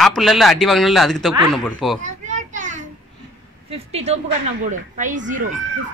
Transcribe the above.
சாப்பிடல, அடி வாங்கினல, அதுக்கு தப்பு ஒன்று போடு போ. 50 தோப்பு கரணம் போடு. 50.